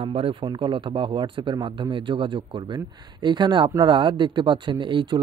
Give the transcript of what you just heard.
নাম্বারে phone call অথবা হোয়াটসঅ্যাপের মাধ্যমে যোগাযোগ করবেন। এইখানে আপনারা দেখতে পাচ্ছেন এই চুলা।